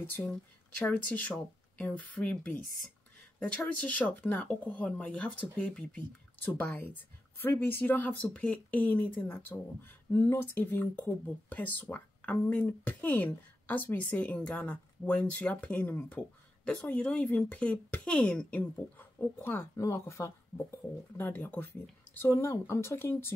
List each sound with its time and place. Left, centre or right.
0.0 s speech: left
3.3 s speech: centre; by 20.3 s left
20.5 s speech: left